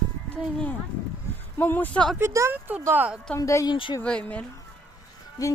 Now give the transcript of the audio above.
Та ні. Мамуся, а підемо туди, там, де інший вимір.